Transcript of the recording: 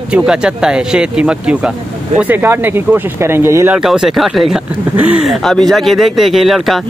मक्खियों का चत्ता है, शहद की मक्खियों का, उसे काटने की कोशिश करेंगे। ये लड़का उसे काटेगा। अभी जाके देखते हैं कि ये लड़का।